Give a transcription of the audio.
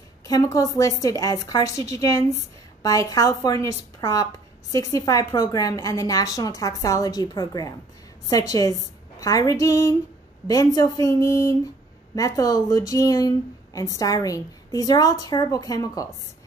Chemicals listed as carcinogens by California's Prop 65 program and the National Toxicology Program, such as pyridine, benzophenone, methylene, and styrene. These are all terrible chemicals.